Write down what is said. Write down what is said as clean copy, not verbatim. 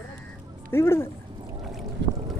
ഇവിടുന്ന്.